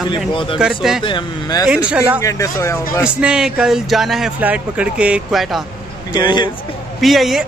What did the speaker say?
करते हैं इंशाल्लाह। घंटे सोया हूँ। इसने कल जाना है फ्लाइट पकड़ के क्वेटा, तो PIA।